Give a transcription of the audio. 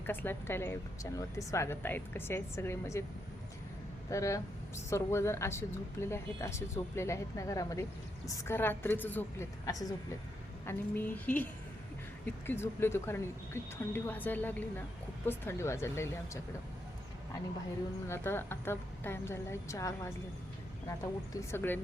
विकास lifestyle या YouTube चॅनलवरती स्वागत आहे. कसे आहेत सगळे? मजेत? तर सर्वजण असे झोपलेले आहेत, असे झोपलेले आहेत ना घरामध्ये, जसं का रात्रीचं झोपलेत असे झोपलेत. आणि मीही इतकी झोपले होते, कारण इतकी थंडी वाजायला लागली ना, खूपच थंडी वाजायला लागली आमच्याकडं. आणि बाहेर येऊन आता आता टाईम झाला आहे, 4 वाजलेत आणि आता उठतील सगळे.